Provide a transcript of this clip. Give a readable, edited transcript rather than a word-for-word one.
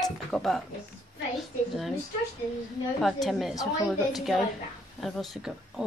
I've got about, I don't know, 5-10 minutes before we've got to go. And I've also got